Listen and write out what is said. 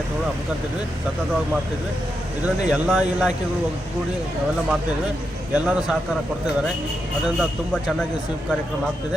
ಕಾರ್ಯಕ್ರಮಗಳು ಹಮ್ಮಿಕೊಂತಿದ್ವಿ, ಸತತವಾಗಿ ಮಾಡ್ತಿದ್ವಿ. ಇದರಲ್ಲಿ ಎಲ್ಲ ಇಲಾಖೆಗಳು ಒಗ್ಗೂಡಿ ನಾವೆಲ್ಲ ಮಾಡ್ತಿದ್ವಿ. ಎಲ್ಲರೂ ಸಹಕಾರ ಕೊಡ್ತಿದ್ದಾರೆ. ಅದರಿಂದ ತುಂಬ ಚೆನ್ನಾಗಿ ಸ್ವೀಪ್ ಕಾರ್ಯಕ್ರಮ ಆಗ್ತಿದೆ.